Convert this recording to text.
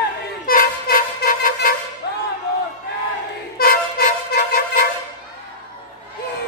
(no speech)